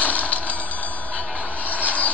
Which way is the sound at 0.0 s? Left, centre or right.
Left.